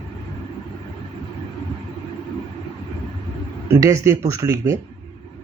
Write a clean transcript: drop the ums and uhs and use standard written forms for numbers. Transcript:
Dash দিয়ে প্রশ্ন লিখবে।